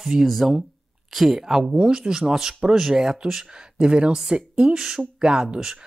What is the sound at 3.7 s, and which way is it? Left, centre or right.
Speech, centre.